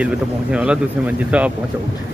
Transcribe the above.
पे तो पहुँचने वाला, दूसरी मंजिल तक आप पहुँचोगे।